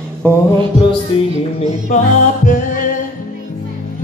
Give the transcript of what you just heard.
Oprosti mi, pape.